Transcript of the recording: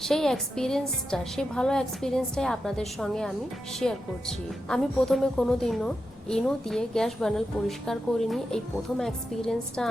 সেই এক্সপিরিয়েন্সটা, সেই ভালো এক্সপিরিয়েন্সটাই আপনাদের সঙ্গে আমি শেয়ার করছি। আমি প্রথমে কোনোদিনও ইনো দিয়ে গ্যাস বার্নার পরিষ্কার করিনি, এই প্রথম এক্সপিরিয়েন্সটা।